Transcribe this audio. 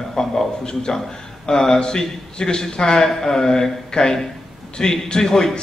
环保副署长，所以这个是他开最后一次。